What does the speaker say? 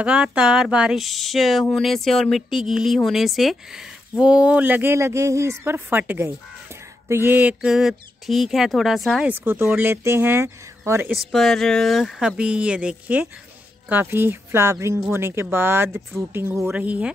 लगातार बारिश होने से और मिट्टी गीली होने से वो लगे लगे ही इस पर फट गए। तो ये एक ठीक है, थोड़ा सा इसको तोड़ लेते हैं। और इस पर अभी ये देखिए काफ़ी फ्लावरिंग होने के बाद फ्रूटिंग हो रही है।